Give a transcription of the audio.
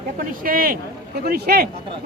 1900, 1900.